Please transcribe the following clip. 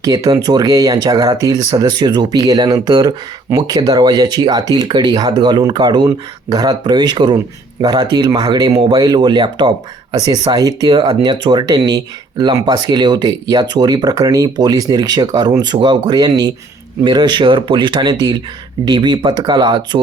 केतन चोरगे यांच्या घरातील सदस्य झोपी गेल्यानंतर मुख्य दरवाजाची आतील कडी हात घालून काढून घरात प्रवेश करून घरातील महागडे मोबाईल व लॅपटॉप असे साहित्य अज्ञात चोरट्यांनी लंपास केले होते. या चोरी प्रकरणी पोलीस निरीक्षक अरुण सुगावकर यांनी मिरज शहर पोलीस ठाण्यातील DB पथकाला.